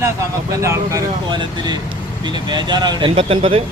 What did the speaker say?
സമസ്തന്റെ ആൾക്കാർ കോലത്തില് പിന്നെ ബേജാറാകണേ. 89.